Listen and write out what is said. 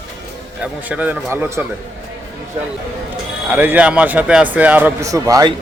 এবং সেটা যেন ভালো চলে। আর এই যে আমার সাথে আছে আরো কিছু ভাই।